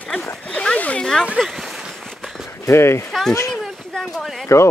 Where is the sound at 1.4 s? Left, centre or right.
Centre.